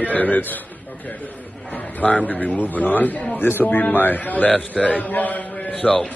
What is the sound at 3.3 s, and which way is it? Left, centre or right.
Speech, left.